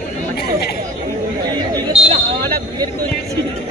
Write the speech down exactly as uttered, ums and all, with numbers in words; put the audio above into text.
হাওয়াটা বের করছি।